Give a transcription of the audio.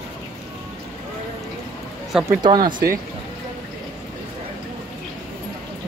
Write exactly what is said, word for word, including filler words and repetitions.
Shopping torna C.